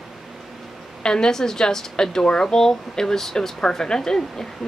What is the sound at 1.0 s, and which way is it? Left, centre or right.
A woman's voice, left.